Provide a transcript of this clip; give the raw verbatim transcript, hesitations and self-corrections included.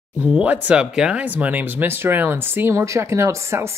What's up, guys? My name is Mister Alan C, and we're checking out Celsius.